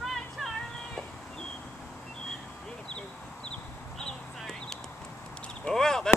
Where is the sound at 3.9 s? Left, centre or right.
Centre.